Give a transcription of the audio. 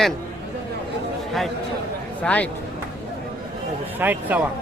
60। 60, 60 চাওয়া।